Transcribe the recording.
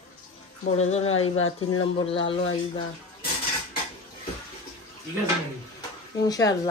বড়জন আইবা, 3 নম্বর জালও আইবা। ঠিক আছে। ইনশাআল্লাহ।